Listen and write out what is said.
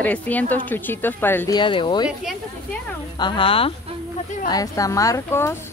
300 chuchitos para el día de hoy. ¿300 hicieron? Ajá. Ahí está Marcos.